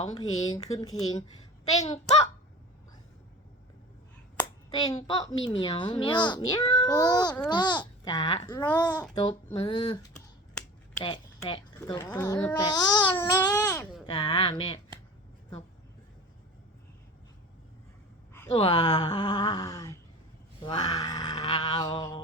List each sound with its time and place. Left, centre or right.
0.0 s speech: centre
1.7 s a child's voice: left
4.4 s a sound: centre
5.6 s speech: centre
8.4 s speech: centre
11.0 s a woman's voice: centre
14.1 s speech: centre
18.5 s speech: centre
20.6 s a sound: left